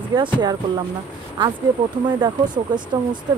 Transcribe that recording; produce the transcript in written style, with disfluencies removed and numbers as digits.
আজকে আর শেয়ার করলাম না। আজকে প্রথমে দেখো শোকেসটা মুছতে।